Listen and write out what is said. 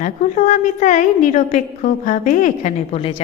আমি তাই নিরপেক্ষভাবে এখানে বলে।